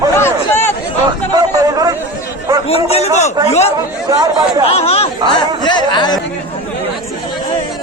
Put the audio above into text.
कोण गेली तो? यो? हा, हा. ये.